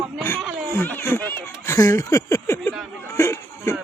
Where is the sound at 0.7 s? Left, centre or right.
Left.